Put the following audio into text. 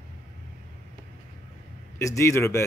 These are the best.